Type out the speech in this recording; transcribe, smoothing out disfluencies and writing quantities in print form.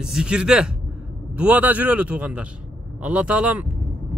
Зикирде, дубада жүрөлү, туугандар. Алла Таалам.